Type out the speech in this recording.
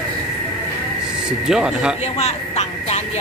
สุดยอดนะฮะ เรียกว่าสั่งจานเดียว